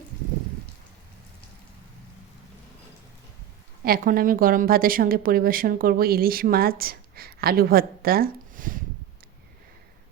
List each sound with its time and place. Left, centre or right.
3.8 s a woman's voice: right